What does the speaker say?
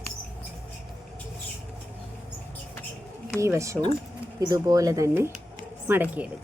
ഈ വശവും ഇതുപോലെ തന്നെ മടക്കിയെടുക്കുക.